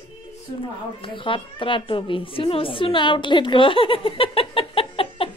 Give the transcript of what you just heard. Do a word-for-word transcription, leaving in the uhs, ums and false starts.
खतरा टोपी, सुनो सुनो आउटलेटको।